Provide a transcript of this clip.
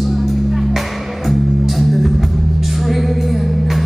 2 trillion.